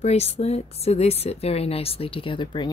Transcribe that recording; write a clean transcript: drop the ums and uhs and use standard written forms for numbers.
bracelet, so they sit very nicely together, bring